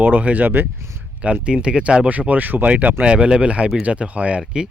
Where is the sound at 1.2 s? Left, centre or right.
Right.